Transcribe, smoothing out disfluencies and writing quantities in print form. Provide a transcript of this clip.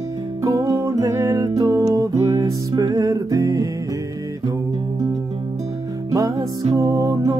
Con él todo es perdido, mas con